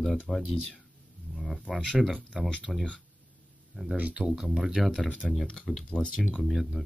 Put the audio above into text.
Отводить в планшетах, потому что у них даже толком радиаторов-то нет, какую-то пластинку медную.